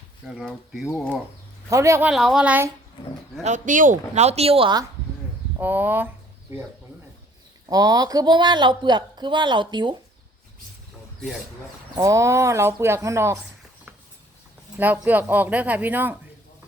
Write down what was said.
ก็เราติ๋วออก เขาเรียกว่าเหลาอะไร เหลาติวเหลาติวเหรอ อ๋อ เปียกมันเนี่ย อ๋อ คือเพราะว่าเราเปลือก คือว่าเราติว เราเปียกแล้ว อ๋อ เราเปลือกมันออก เราเปลือกออกเด้อค่ะพี่น้อง